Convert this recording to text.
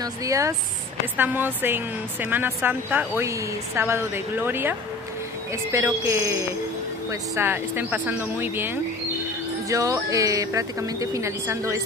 Buenos días, estamos en Semana Santa, hoy sábado de Gloria. Espero que pues estén pasando muy bien. Yo prácticamente finalizando.